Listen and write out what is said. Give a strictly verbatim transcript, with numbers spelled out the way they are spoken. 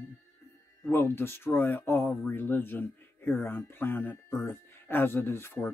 will destroy all religion here on planet Earth, as it is foretold.